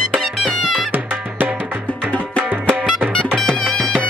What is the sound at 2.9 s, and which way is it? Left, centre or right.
Music, centre.